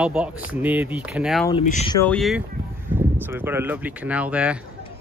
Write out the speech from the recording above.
Box near the canal. Let me show you. So we've got a lovely canal there.